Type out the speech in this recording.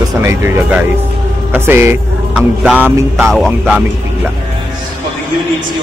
Sa Nigeria, guys. Kasi ang daming tao, ang daming pila. For the unity.